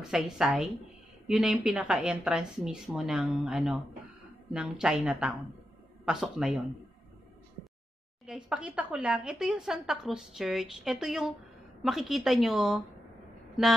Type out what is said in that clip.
Magsaysay. Yun na yung pinaka-entrance mismo ng Chinatown. Pasok na yon. Guys, pakita ko lang. Ito yung Santa Cruz Church. Ito yung makikita nyo na.